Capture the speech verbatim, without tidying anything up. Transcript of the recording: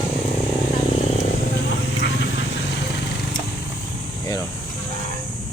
Ayan o.